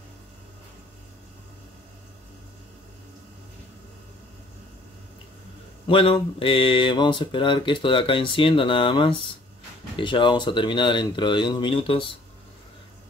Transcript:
Bueno, vamos a esperar que esto de acá encienda nada más, que ya vamos a terminar dentro de unos minutos.